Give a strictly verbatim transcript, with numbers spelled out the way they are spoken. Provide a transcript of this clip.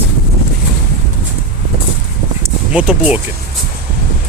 Мотоблоки.